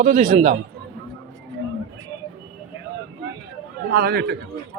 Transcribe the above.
কত দিয়েছেন দাম? 8,000 টাকা।